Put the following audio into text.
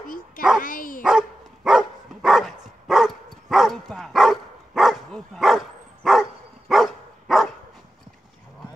Wie geil. Super, Super. Super.